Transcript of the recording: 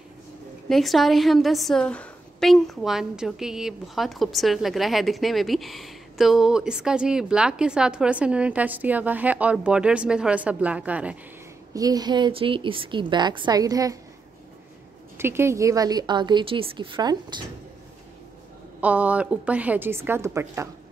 Next आ रहे हैं हम this pink one, जो कि ये बहुत खूबसूरत लग रहा है दिखने में भी। तो इसका जी ब्लैक के साथ थोड़ा सा इन्होंने टच दिया हुआ है और बॉर्डर्स में थोड़ा सा ब्लैक आ रहा है। ये है जी इसकी बैक साइड है, ठीक है। ये वाली आ गई जी इसकी फ्रंट और ऊपर है जी इसका दुपट्टा।